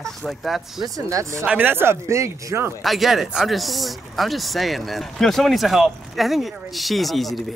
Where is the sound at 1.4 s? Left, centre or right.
Right.